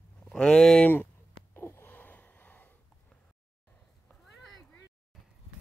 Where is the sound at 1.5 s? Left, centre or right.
Left.